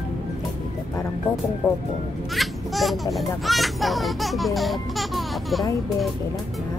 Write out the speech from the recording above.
Kaya dito, parang kopong-kopo. Ganun talaga kapag ikaw ay tubet at driver, kailangan.